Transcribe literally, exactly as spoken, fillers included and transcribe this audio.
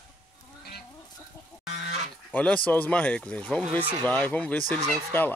Olha só os marrecos, gente. Vamos ver se vai, vamos ver se eles vão ficar lá.